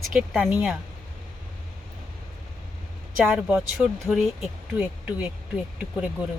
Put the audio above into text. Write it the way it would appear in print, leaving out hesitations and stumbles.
আজকের তানিয়া 4 বছর ধরে একটু একটু একটু একটু করে গড়ে।